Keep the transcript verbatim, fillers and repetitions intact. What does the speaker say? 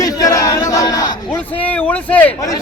ಉಳಿಸಿ, ಉಳಿಸಿ.